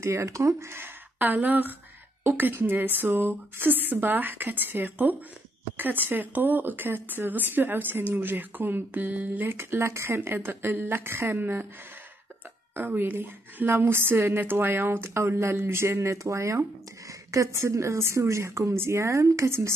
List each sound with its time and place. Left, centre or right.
0.0 s speech: right
12.7 s speech: right